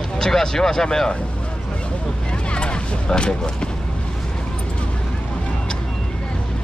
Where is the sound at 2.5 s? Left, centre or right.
Left.